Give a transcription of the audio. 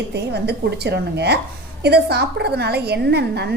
வந்து குடிச்சிடணுங்க. இதை சாப்பிட்றதுனால என்ன நன்மை?